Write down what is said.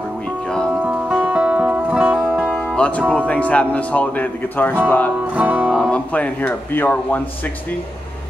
Every week. Lots of cool things happen this holiday at the Guitar Spot. I'm playing here at BR 160.